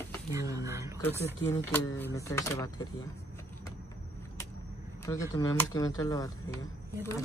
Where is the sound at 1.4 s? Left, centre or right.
Centre.